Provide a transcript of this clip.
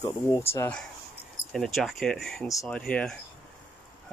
Got the water in a jacket inside here.